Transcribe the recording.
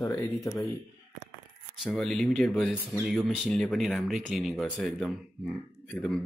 तर यदि तपाईसँग अलि लिमिटेड बजेट छ भने यो मेसिनले पनि राम्रै क्लिनिङ गर्छ, एकदम एकदम।